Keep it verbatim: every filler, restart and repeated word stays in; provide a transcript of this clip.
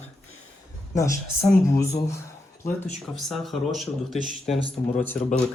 Наш санвузол, плиточка, все хороше. У дві тисячі чотирнадцятому році робили.